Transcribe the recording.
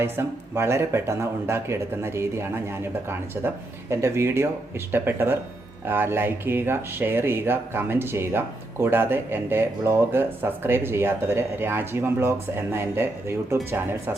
പായസം വളരെ പെട്ടെന്ന് ഉണ്ടാക്കിയെടുക്കുന്ന രീതിയാണ് ഞാനിവിടെ കാണിച്ചത്. എന്റെ വീഡിയോ ഇഷ്ടപ്പെട്ടവർ ലൈക്ക് ചെയ്യുക, ഷെയർ ചെയ്യുക, കമൻറ്റ് ചെയ്യുക. കൂടാതെ എന്റെ വ്ളോഗ് സബ്സ്ക്രൈബ് ചെയ്യാത്തവർ രാജീവം വ്ളോഗ്സ് എന്ന എന്റെ യൂട്യൂബ് ചാനൽ.